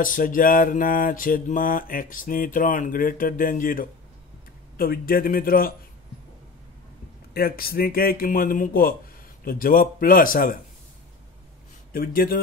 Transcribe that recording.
10,000ના છેદમાં એક્સની ત્રણ greater than zero. તો વિદ્યાર્થી મિત્રો, એક્સની કઈ કિંમત મૂકો તો જવાબ પ્લસ આવે? તો વિદ્યાર્થી.